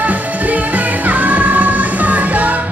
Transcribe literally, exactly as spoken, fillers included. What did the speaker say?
君の。